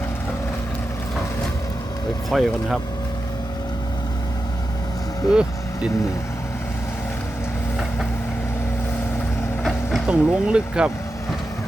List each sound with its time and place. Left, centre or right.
2.3 s speech: centre
5.3 s vehicle: centre
10.1 s speech: centre